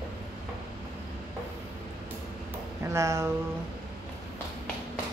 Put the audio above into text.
Hello.